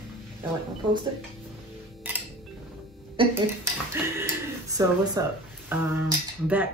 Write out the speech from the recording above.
Y'all like my poster? So what's up? I'm back.